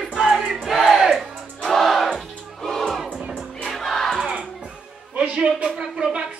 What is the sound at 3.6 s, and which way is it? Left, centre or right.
Music, centre.